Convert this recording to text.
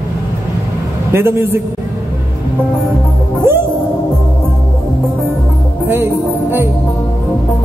Play the music. Hey, hey.